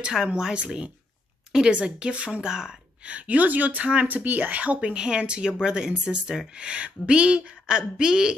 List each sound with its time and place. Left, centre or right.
0.4 s speech: centre
3.2 s speech: right